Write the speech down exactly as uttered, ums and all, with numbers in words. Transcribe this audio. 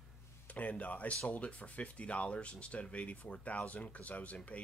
And uh, I sold it for fifty dollars instead of eighty-four thousand dollars because I was impatient.